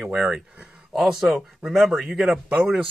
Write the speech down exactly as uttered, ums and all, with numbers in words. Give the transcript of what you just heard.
Also, remember, you get a bonus.